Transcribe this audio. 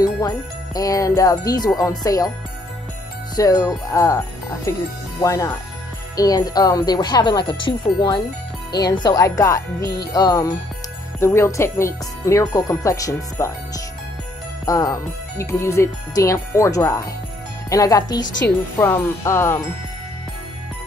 One, and these were on sale, so I figured why not. And they were having like a 2-for-1, and so I got the Real Techniques Miracle Complexion Sponge. You can use it damp or dry. And I got these two from